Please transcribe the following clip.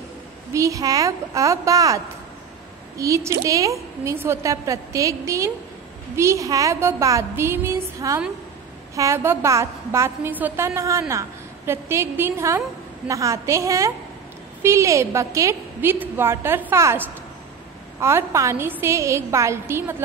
We have a bath. Each day means होता है प्रत्येक दिन। We have a bath, we means हम, have a bath, bath means होता है नहाना, प्रत्येक दिन हम नहाते हैं। Fill a bucket with water fast, और पानी से एक बाल्टी मतलब।